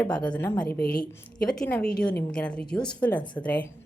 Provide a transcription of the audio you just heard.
ಆಗೋದನ್ನು ಮರಿಬೇಡಿ. ಇವತ್ತಿನ ವಿಡಿಯೋ ನಿಮಗೇನಾದರೂ ಯೂಸ್ಫುಲ್ ಅನಿಸಿದ್ರೆ.